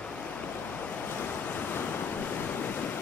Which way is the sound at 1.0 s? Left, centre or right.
Left.